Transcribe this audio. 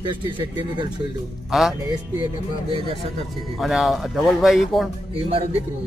Pesticide chemical છોડ્યું. હા. અને એસપીએનએફ 2017થી. અને આ ધવલભાઈ ઈ કોણ? એ મારો દીકરો.